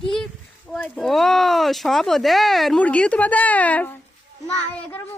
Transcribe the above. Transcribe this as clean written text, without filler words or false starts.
ও সব ওদের, মুরগিও তোমাদের? না।